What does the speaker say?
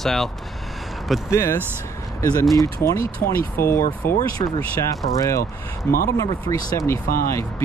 South. But this is a new 2024 Forest River Chaparral, model number 375.